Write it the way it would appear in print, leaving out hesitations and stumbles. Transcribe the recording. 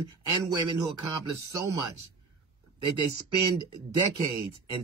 And women who accomplish so much that they spend decades and